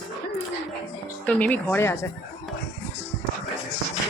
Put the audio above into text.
তোর মিমি ঘরে আছে।